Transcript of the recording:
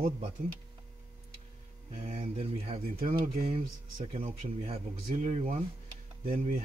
Mode button, and then we have the internal games. Second option, we have auxiliary one. Then we